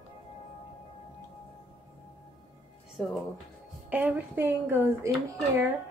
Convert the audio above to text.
So everything goes in here.